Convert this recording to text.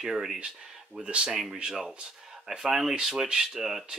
Impurities with the same results. I finally switched to